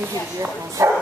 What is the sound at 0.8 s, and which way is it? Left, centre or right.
Bow-wow, right.